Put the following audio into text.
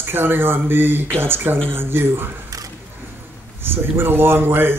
Counting on me, God's counting on you. So he went a long way.